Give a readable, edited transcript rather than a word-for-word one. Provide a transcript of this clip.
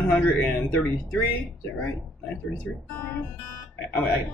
933. Is that right? 933?